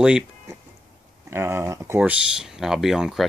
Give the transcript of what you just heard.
Leap. Of course, I'll be on crutches.